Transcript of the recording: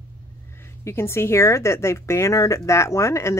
You can see here that they've bannered that one, and